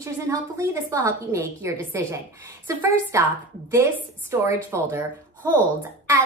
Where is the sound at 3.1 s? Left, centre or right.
Centre.